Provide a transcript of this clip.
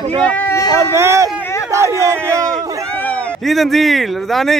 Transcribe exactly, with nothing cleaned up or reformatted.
और match tie हो गया। जी तंजील, दानिश।